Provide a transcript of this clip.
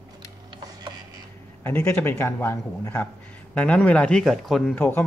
อันนี้ก็จะเป็นการวางหูนะครับ ดังนั้นเวลาที่เกิดคนโทรเข้า